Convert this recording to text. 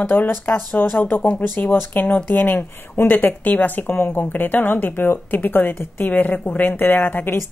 Todos los casos autoconclusivos que no tienen un detective así como en concreto, ¿no? Típico detective recurrente de Agatha Christie.